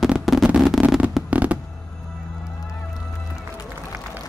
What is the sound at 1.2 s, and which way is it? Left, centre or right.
Fireworks, centre.